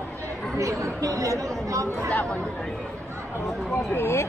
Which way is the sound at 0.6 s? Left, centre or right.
Right.